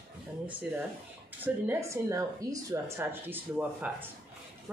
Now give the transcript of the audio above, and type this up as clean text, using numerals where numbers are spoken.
Can you see that? So the next thing now is to attach this lower part.